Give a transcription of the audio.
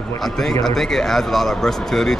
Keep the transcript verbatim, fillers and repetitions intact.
I think I think it adds a lot of versatility.